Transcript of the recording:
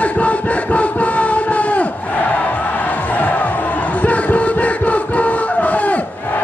देखो देखो कौन है, देखो देखो कौन है।